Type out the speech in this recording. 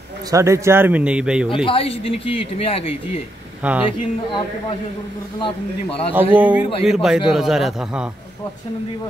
4.5 महीने की ब्याई होली। 28 दिन की हीट में आ गई थी ये। हाँ। लेकिन आपके पास ये गुरुनाथ नंदी महाराज अब वो वीर भाई द्वारा जा रहा था। हाँ। तो अच्छे नंदी।